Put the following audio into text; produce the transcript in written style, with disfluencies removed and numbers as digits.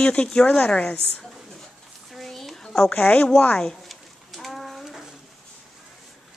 Do you think your letter is? 3. Okay, why?